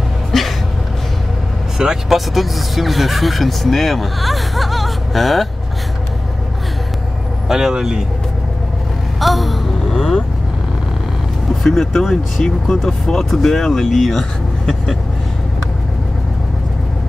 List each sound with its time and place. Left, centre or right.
0.3 s a sound: centre
1.8 s speech: centre
2.1 s speech: centre
7.4 s speech: centre
9.2 s vehicle: centre
11.6 s speech: centre